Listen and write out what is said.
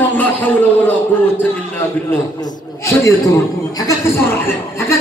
Laa xawla walaa quwata ilaa billah. 15 xaggaad ka soo raacdeen? Xaggaad?